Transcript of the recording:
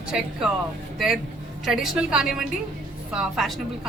Check their traditional కానివ్వండి, fashionable.